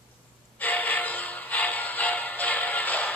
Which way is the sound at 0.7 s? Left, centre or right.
Left.